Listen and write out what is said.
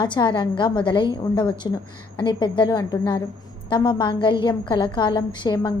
ఆచారంగా మొదలై ఉండవచ్చును అని పెద్దలు అంటున్నారు. తమ మాంగల్యం కలకాలం క్షేమంగా.